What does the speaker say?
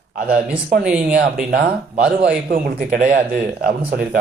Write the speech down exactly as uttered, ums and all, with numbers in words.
அதை மிஸ் பண்ணீங்க அப்படின்னா மறுவாய்ப்பு உங்களுக்கு கிடையாது அப்படின்னு சொல்லியிருக்காங்க.